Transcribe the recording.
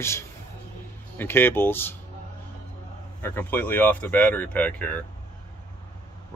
And cables are completely off the battery pack here.